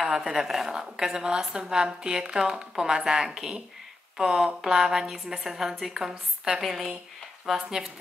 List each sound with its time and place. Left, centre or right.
0.0 s a woman's voice: centre